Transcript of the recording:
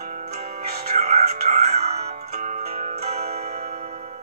You still have time.